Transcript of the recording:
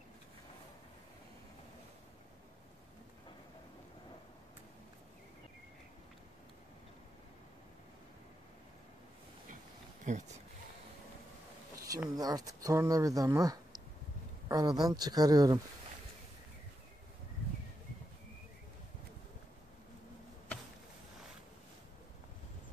Evet. Şimdi artık tornavidamı aradan çıkarıyorum.